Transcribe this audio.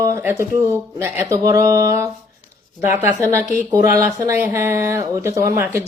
এতটুক না এত বড় দাঁত আছে নাকি, কোরাল আছে না? হ্যাঁ, ওইটা তোমার মাকে।